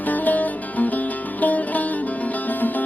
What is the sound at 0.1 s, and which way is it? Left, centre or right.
Music, left.